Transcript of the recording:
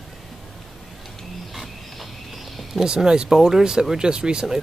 There's some nice boulders that were just recently